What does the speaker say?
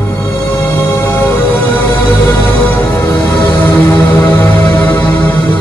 (no speech)